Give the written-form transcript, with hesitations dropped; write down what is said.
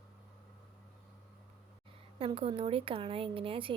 നമുക്കൊന്നുകൂടി കാണാം എങ്ങനെയാണ്.